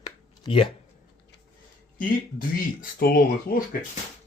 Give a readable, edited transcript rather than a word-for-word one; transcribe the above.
Є. І 2 столових ложки.